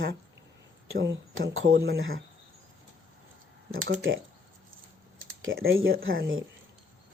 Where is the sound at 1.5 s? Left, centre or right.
Right.